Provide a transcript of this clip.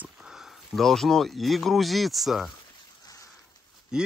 Должно и грузиться, и